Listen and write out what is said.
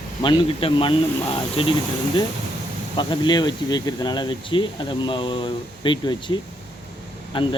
மண்ணுக்கிட்ட மண் செடிக்கிட்ட இருந்து பக்கத்துலேயே வச்சு வைக்கிறதுனால வச்சு அதை வெயிட் வச்சு அந்த.